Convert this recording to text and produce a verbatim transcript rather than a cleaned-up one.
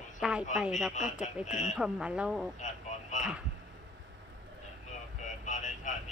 ตายไปเราก็จะไปถึงพรหมโลก ค่ะ เมื่อเกิดมาในชาติ